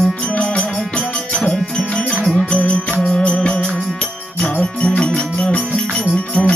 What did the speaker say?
माथि माथि।